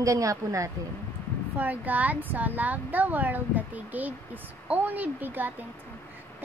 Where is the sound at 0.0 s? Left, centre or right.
Right.